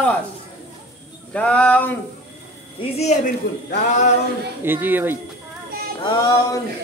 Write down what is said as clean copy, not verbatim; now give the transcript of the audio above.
Down, easy है बिल्कुल। Down, easy है भाई। डाउन।